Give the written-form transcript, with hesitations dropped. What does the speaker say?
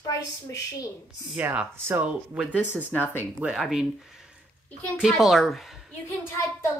Price machines. Yeah, so with this is nothing. I mean, people are... You can type the